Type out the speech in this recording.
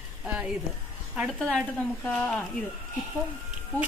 ഇത് അടുത്തതായിട്ട് നമുക്ക് ഇത് ഇപ്പം പൂ.